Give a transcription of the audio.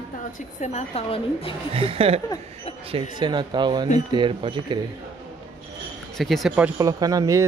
Natal tinha que ser Natal o ano inteiro. Tinha que ser Natal o ano inteiro, pode crer. Isso aqui você pode colocar na mesa.